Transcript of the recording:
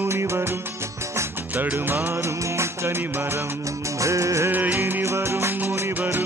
முனிவரும் தடுமாறும் கனிமரம், இனிவரும் முனிவரும்.